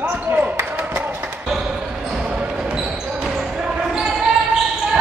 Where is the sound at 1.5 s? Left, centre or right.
Centre.